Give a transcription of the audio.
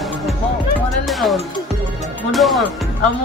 Mo na ron. Mudool. Amo.